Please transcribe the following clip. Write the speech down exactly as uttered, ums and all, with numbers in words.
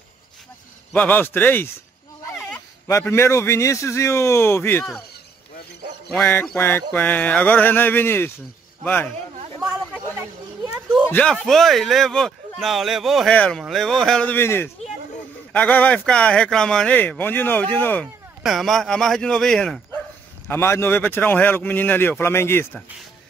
Vai, vai os três? Vai primeiro o Vinícius e o Vitor. Ué, ué, ué. Agora o Renan e o Vinícius. Vai. Já foi, levou. Não, levou o relo, mano. Levou o relo do Vinícius. Agora vai ficar reclamando aí? Vamos de novo, de novo. Amarra, amarra de novo aí, Renan. Amarra de novo aí pra tirar um relo com o menino ali, o flamenguista.